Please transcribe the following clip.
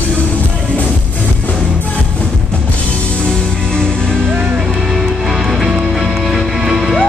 (no speech)